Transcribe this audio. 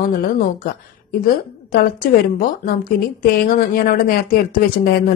എന്നുള്ളത് നോക്കുക. ഇത് തിളച്ച് വരുമ്പോൾ നമുക്കിനി തേങ്ങ ഞാൻ അവിടെ നേരത്തെ എടുത്തു വെച്ചിട്ടുണ്ടായിരുന്നു.